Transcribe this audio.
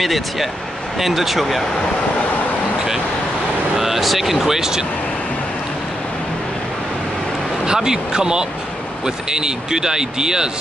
Made it, yeah. And the show, yeah. Okay. Second question. Have you come up with any good ideas?